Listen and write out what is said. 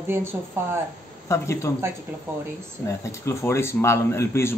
The End So Far θα βγει τον... Θα κυκλοφορήσει. Ναι, θα κυκλοφορήσει μάλλον, ελπίζουμε.